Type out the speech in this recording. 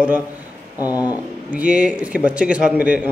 और ये इसके बच्चे के साथ मेरे।